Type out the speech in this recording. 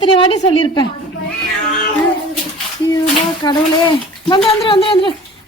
எத்தனை வாட்டி சொல்லியிருப்பேன். ஐயோ கடவுளே, வந்து வந்துரு வந்துரு வந்துரு.